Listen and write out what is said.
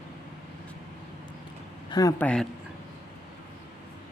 58